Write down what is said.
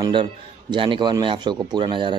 अंदर जाने के बाद मैं आप सबको पूरा नज़ारा।